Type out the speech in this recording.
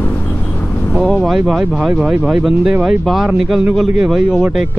ओ भाई भाई भाई भाई भाई बंदे भाई बाहर निकल निकल के भाई ओवरटेक।